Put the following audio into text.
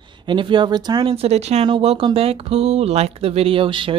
And if you're returning to the channel, welcome back, Pooh. Like the video, share